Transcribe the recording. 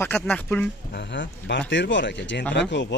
Faqat naqd pulmi? Aha, barter bor aka, Gentra, Cobalt.